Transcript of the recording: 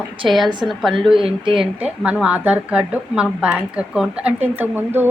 చేయాల్సిన పనులు ఏంటి అంటే మనం ఆధార్ కార్డు, మన బ్యాంక్ అకౌంట్ అంటే ఇంతకుముందు.